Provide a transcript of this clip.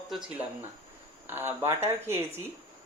ছিলাম না। বাটার খেয়েছি।